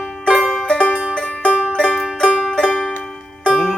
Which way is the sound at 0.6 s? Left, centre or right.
Left.